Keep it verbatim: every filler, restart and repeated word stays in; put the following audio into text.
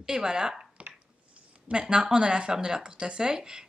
Et voilà. Maintenant, on a la forme de leur portefeuille.